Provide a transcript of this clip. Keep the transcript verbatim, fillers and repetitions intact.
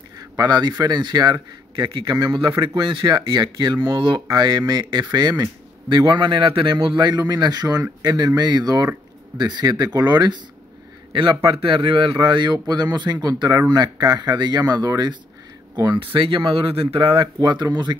Para diferenciar que aquí cambiamos la frecuencia y aquí el modo A M F M. De igual manera tenemos la iluminación en el medidor de siete colores. En la parte de arriba del radio podemos encontrar una caja de llamadores con seis llamadores de entrada, cuatro musicales.